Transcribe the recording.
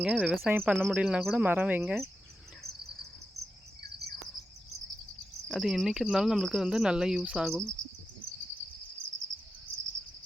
விவசாயம் பண்ண முடியலனா கூட மரம் வைங்க. அது என்றைக்கு இருந்தாலும் நம்மளுக்கு வந்து நல்லா யூஸ் ஆகும்.